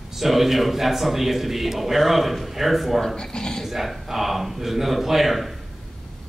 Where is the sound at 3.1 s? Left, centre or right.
Centre.